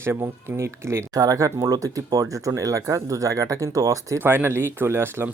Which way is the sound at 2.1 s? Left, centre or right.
Right.